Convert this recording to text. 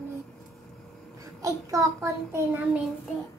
Iko continuamente.